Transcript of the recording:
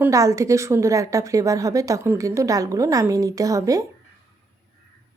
ডাল থেকে সুন্দর একটা ফ্লেভার হবে তখন কিন্তু ডালগুলো নামিয়ে নিতে হবে।